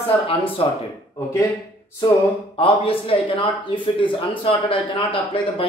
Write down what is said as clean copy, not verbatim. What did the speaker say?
Are unsorted. Okay, so obviously I cannot, if it is unsorted, I cannot apply the